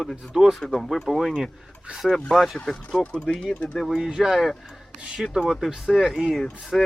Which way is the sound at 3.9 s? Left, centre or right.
Centre.